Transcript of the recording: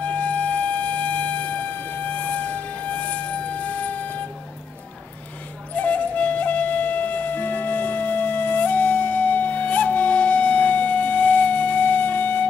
(no speech)